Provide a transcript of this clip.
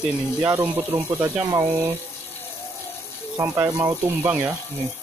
Ini dia rumput-rumput aja mau sampai mau tumbang ya. Ini.